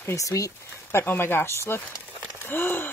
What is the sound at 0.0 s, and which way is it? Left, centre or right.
Speech, left.